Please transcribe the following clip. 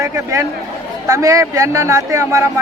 કે બેન, તમે બેનના નાતે અમારા.